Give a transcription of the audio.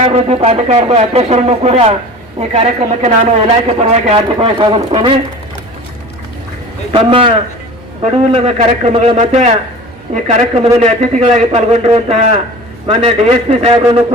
ಅಭಿವೃದ್ಧಿ ಪ್ರಾಧಿಕಾರದ ಅಧ್ಯಕ್ಷರನ್ನು ಕೂಡ ಈ ಕಾರ್ಯಕ್ರಮಕ್ಕೆ ನಾನು ಇಲಾಖೆ ಪರವಾಗಿ ಹಾರ್ದಿಕವಾಗಿ ಸ್ವಾಗತಿಸ್ತೇನೆ. ತಮ್ಮ ಗಡುವಿಲ್ಲದ ಕಾರ್ಯಕ್ರಮಗಳ ಮಧ್ಯೆ ಈ ಕಾರ್ಯಕ್ರಮದಲ್ಲಿ ಅತಿಥಿಗಳಾಗಿ ಪಾಲ್ಗೊಂಡಿರುವಂತಹ ಮಾನ್ಯ ಡಿಎಸ್ಪಿ ಸಾಹೇಬರನ್ನು.